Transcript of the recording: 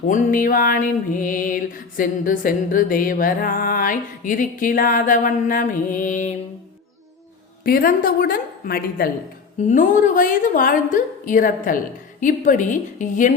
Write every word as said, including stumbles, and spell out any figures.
உன்னிவானின் மேல் சென்று சென்று தேவராய் இருக்கிலாத வண்ணமே. பிறந்தவுடன் மடிதல், நூறு வயது வாழ்ந்து இறத்தல், இப்படி.